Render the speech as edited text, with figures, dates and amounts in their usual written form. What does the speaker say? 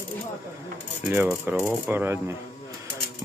Ліве крило переднє.